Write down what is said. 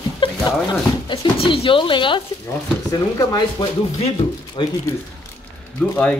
Legal, hein, mano? Parece um tijolo o negócio. Nossa, você nunca mais põe. Duvido. Olha aqui, Cris. Olha.